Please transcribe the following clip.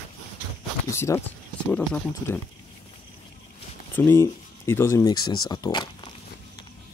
You see that? See what has happened to them? To me, it doesn't make sense at all.